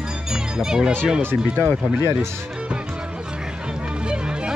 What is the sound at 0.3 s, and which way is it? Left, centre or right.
Speech, centre.